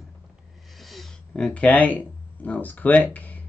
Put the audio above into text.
Okay, that was quick.